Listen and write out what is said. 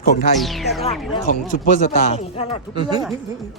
ของไทย ของซูเปอร์สตาร์ เก่งขนาดทุกเรื่องอะ